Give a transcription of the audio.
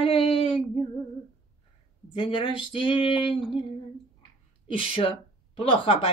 День рождения. Еще плохо.